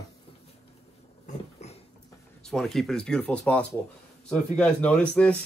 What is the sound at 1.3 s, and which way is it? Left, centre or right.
Dog, left.